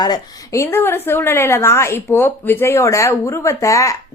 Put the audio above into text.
இந்த ஒரு சூழ்நிலையில தான் இப்போ விஜயோட உருவத்தை